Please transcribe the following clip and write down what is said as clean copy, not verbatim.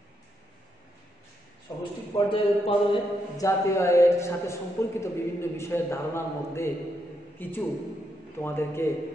সমষ্টিক পর্যায়ের উৎপাদনে জাতীয় আয়ের সাথে সম্পর্কিত বিভিন্ন বিষয়ের ধারণার মধ্যে কিছু তোমাদেরকে।